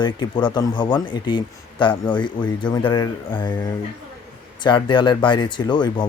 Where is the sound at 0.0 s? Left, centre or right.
Centre.